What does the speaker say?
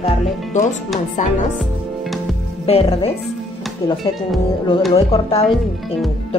Darle dos manzanas verdes que los he tenido, lo he cortado en